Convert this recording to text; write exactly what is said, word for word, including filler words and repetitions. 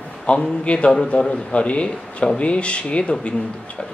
অঙ্গে দর দর ঝরে যবে স্বেদ বিন্দু ঝরে।